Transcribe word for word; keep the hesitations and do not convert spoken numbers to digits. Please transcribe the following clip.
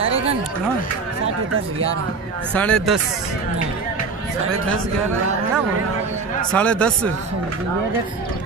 हाँ साढ़े दस ग्यारह। साढ़े दस साढ़े दस ग्यारह क्या बोल, साढ़े दस।